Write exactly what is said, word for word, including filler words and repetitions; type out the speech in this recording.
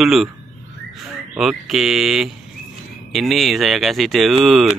Dulu. Oke. Ini saya kasih daun.